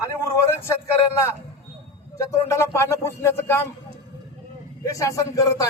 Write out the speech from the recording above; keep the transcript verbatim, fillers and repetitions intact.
आणि उर्वरित शेतकऱ्यांना त्या तोंडाला पानं पुसण्याचं काम हे शासन करत आहे.